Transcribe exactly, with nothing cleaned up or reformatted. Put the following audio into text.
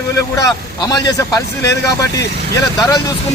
కూడా అమలు చేసే పరిస్థితి లేదు. కాబట్టి ఇలా ధరలు చూసుకున్న.